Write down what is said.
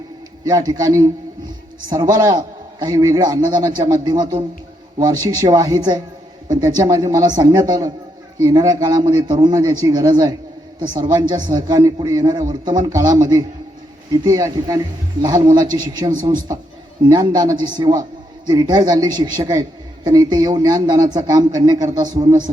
या ठिकाणी सर्वाला काही वेगळ्या अन्नदानाच्या माध्यमातून वार्षिक सेवा आहेच आहे, पण त्याच्यामध्ये मला सांगण्यात आलं की येणाऱ्या काळामध्ये तरुणांना ज्याची गरज आहे, तर सर्वांच्या सहकार्याने पुढे येणाऱ्या वर्तमान काळामध्ये इथे या ठिकाणी लहान मुलाची शिक्षण संस्था, ज्ञानदानाची सेवा, जे रिटायर झालेले शिक्षक आहेत त्यांनी इथे येऊन ज्ञानदानाचं काम करण्याकरता सुवर्ण.